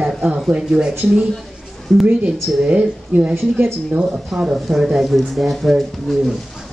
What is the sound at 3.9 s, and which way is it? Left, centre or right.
Speech, right.